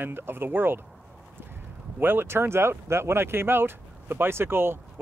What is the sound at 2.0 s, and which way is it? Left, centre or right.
Speech, right.